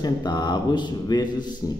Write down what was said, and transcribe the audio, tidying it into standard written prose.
Centavos vezes 5.